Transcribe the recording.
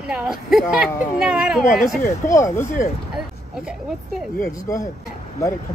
No. No, I don't. Come on, let's hear it. Come on, let's hear it. Okay, what's this? Yeah, just go ahead. Let it come.